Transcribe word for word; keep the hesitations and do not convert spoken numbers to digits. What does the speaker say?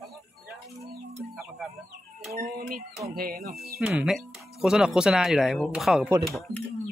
โอ้มีของเทเนาะ อืมเนี่ยโฆษณาโฆษณาอยู่ไหนบ่เข้ากับพวกได้บอก